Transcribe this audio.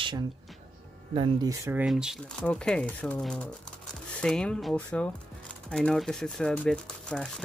Than the syringe. Okay, so same also. I notice it's a bit faster.